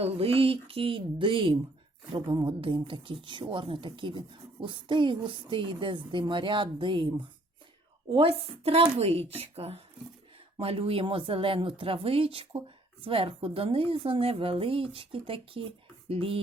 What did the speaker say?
Великий дим. Робимо дим такий чорний, такий він густий, густий, йде з димаря дим. Ось травичка. Малюємо зелену травичку, зверху донизу невеличкі такі.